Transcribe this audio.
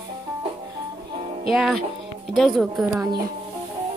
Yeah, it does look good on you.